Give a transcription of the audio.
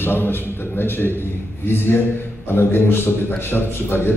Słyszalność w internecie i wizję. Pan Eugeniusz sobie tak siadł przy barierce.